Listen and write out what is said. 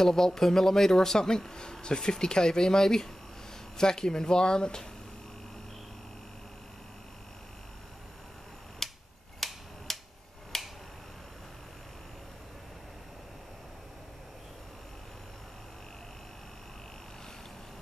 Kilovolt per millimeter or something, so 50 kV maybe. Vacuum environment.